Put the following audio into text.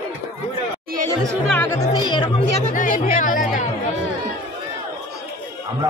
দিয়ে যদি শুধু আগে তো সেই এরকম দিয়ে থাকতো, সেই ভেতরে। আমরা।